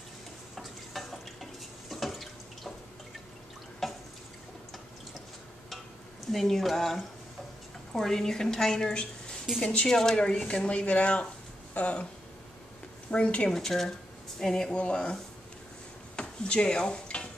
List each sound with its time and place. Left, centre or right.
0.6 s stir: centre
3.8 s drip: centre
6.2 s speech: centre; by 12.1 s left
13.1 s speech: left
13.5 s speech: centre
14.7 s speech: left
16.2 s stir: centre